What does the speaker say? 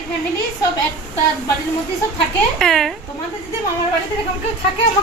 Family সব একটা বাড়ির মধ্যে সব থাকে। হ্যাঁ। তোমাদের যদি মামার বাড়িতে এরকম কেউ থাকে।